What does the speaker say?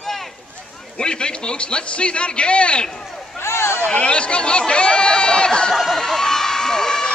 What do you think, folks? Let's see that again. Let's go, Wildcats!